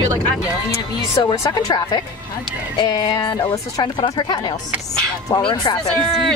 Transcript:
You're like, I'm yelling at me. So we're stuck in traffic, and Alyssa's trying to put on her cat nails while we're in traffic.